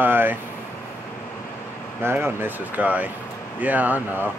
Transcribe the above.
Man, I gotta miss this guy. Yeah, I know.